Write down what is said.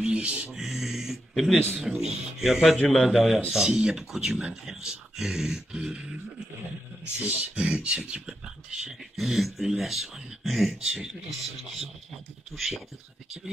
Iblis. Iblis. Il n'y a pas d'humain derrière ça. Si, il y a beaucoup d'humains derrière ça. C'est ceux qui préparent déjà la zone, ceux les seuls qui ont le droit de le toucher, d'être avec lui.